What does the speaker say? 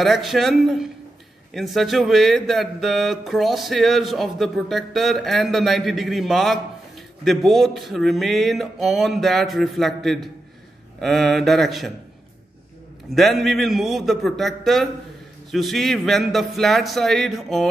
Direction in such a way that the crosshairs of the protractor and the 90-degree mark, they both remain on that reflected direction. Then we will move the protractor. So you see, when the flat side or